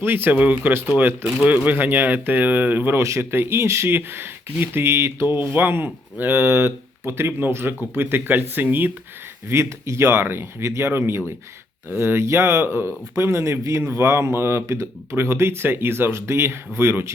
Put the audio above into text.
Теплиця, ви використовуєте, ви виганяєте, вирощуєте інші квіти, то вам потрібно вже купити кальциніт від Яри, від Яроміли. Я впевнений, він вам пригодиться і завжди виручить.